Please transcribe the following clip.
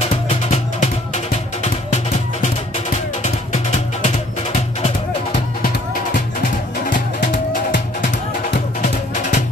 (no speech)